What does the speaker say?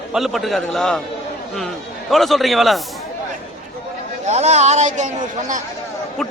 பல்லு பட்டிருக்காதுங்களா? ம். எவ்வளோ சொல்கிறீங்க விலை? விலை 6500 சொன்னேன். குட்டி.